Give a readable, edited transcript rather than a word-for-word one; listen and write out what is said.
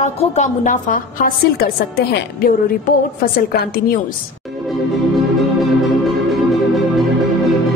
लाखों का मुनाफा हासिल कर सकते हैं। ब्यूरो रिपोर्ट, फसल क्रांति न्यूज।